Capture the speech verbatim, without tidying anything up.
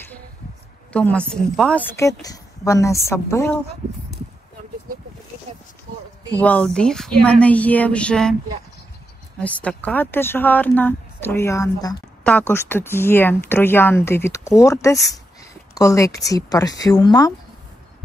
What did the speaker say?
Thomas Basket, Vanessa Bell, Валдів у мене є вже. Ось така теж гарна троянда. Також тут є троянди від Кордес, колекції парфюма.